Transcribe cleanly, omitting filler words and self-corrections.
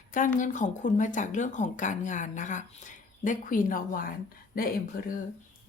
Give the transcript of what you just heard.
การเงินของคุณมาจากเรื่องของการงานนะคะ ได้ Queen of Wands ได้ Emperor